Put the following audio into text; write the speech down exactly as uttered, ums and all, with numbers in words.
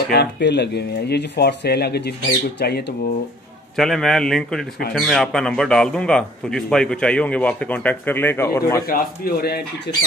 आठ पे लगे हुए हैं। ये जो फॉर सेल है, अगर जिस भाई को चाहिए तो वो। चले, मैं लिंक को डिस्क्रिप्शन में आपका नंबर डाल दूंगा, तो जिस भाई को चाहिए होंगे वो आपसे कांटेक्ट कर लेगा। और क्रॉस भी हो रहे हैं पीछे।